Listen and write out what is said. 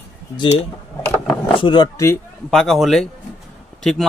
যে ছুরির রডটি পাকা হলে ঠিক।